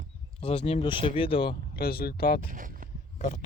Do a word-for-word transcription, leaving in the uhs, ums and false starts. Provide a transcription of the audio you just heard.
Зазнімлю ще відео, результат.